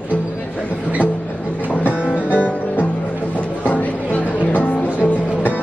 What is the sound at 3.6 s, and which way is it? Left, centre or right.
Music, left.